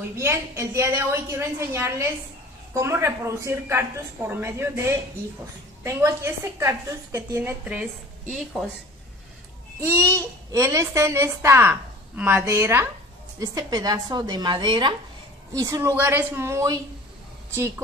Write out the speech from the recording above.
Muy bien, el día de hoy quiero enseñarles cómo reproducir cactus por medio de hijos. Tengo aquí este cactus que tiene 3 hijos y él está en esta madera, este pedazo de madera, y su lugar es muy chico.